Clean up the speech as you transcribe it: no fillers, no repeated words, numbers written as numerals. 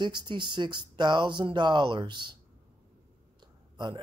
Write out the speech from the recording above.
$66,000 on